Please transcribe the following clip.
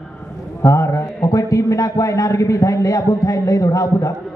ᱟᱨ ᱚᱠᱚᱭ ᱴᱤᱢ ᱢᱮᱱᱟᱜ ᱠᱚᱣᱟ, ᱮᱱᱟᱱ ᱨᱮᱜᱮ ᱢᱤᱫ ᱫᱷᱟᱣ ᱤᱧ ᱞᱟᱹᱭᱟᱫ ᱵᱚᱱ ᱛᱟᱦᱮᱸᱫ, ᱞᱟᱹᱭ ᱫᱚᱦᱲᱟ ᱟᱵᱚᱱᱟ᱾